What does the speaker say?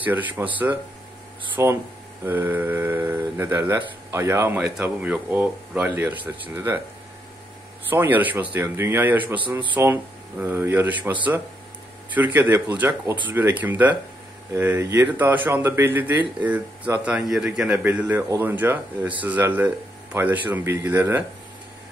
Yarışması son ne derler? Ayağı mı etabı mı yok o rally yarışlar içinde de. Son yarışması diyelim. Dünya yarışmasının son yarışması Türkiye'de yapılacak 31 Ekim'de. Yeri daha şu anda belli değil. Zaten yeri gene belirli olunca sizlerle paylaşırım bilgilerini.